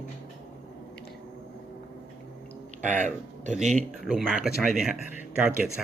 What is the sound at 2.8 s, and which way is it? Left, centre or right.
Speech, right.